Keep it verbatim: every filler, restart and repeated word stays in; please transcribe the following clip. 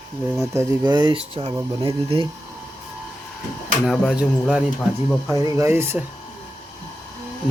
જય માતાજી ગાઈસ, ચા બા બનાવી દીધી અને આ બાજુ મૂળાની ભાજી બફાઈ રહી ગાઈસ.